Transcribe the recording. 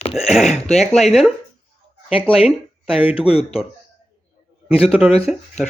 তো এক লাইনের এক লাইন, তাই ওইটুকুই উত্তর। নিচে উত্তরটা রয়েছে তার।